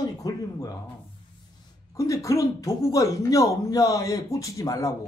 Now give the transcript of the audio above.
걸리는 거야. 근데 그런 도구가 있냐 없냐에 꽂히지 말라고.